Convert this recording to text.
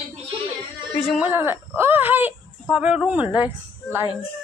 बेजों मोजां ओहाय माबायाव दंमोनलै लाइन।